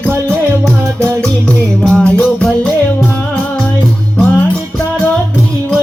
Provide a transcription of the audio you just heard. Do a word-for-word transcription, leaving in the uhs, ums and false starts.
ભલે વાદળીને વાયો ભલે વાય, પણ તારો.